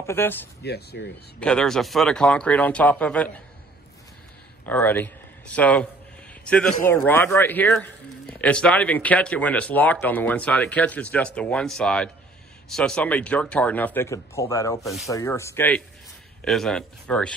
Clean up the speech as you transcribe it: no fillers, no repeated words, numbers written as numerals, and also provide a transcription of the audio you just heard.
Of this? Yes, there is. Okay, there's a foot of concrete on top of it. Alrighty. So, see this little rod right here? It's not even catching when it's locked on the one side. It catches just the one side. So if somebody jerked hard enough, they could pull that open. So your escape isn't very